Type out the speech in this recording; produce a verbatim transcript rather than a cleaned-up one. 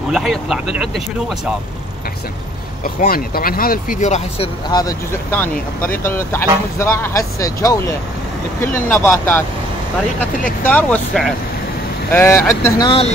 وراح يطلع من عنده شنو هو سام. أحسنت اخواني. طبعا هذا الفيديو راح يصير هذا جزء ثاني، الطريقة لتعلم الزراعة. هسه جولة لكل النباتات، طريقه الاكثار والسعر. آه عندنا هنا.